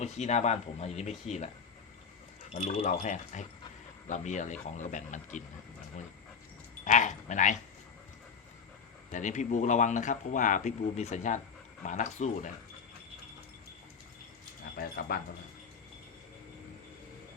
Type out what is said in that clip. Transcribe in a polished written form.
ขี้หน้าบ้านผมอะอย่างนี้ไม่ขี้ละ มันรู้เราให้ เรามีอะไรของเราแบ่งมันกินนะมันก็ ไปไหน แต่นี่พิกบูระวังนะครับ เพราะว่าพิกบูมีสัญชาติหมานักสู้นะ ไปกลับบ้านเขาแล้ว